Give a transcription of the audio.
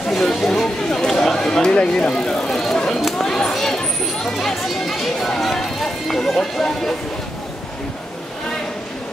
Il est là, il est là.